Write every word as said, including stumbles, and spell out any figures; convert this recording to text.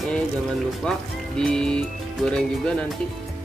Oke, jangan lupa digoreng juga nanti.